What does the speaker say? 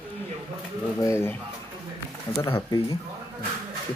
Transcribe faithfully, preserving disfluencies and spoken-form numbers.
Về nó rất là hợp lý.